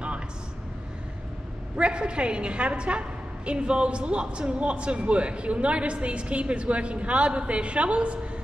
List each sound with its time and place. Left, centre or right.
1.8 s a woman's voice: right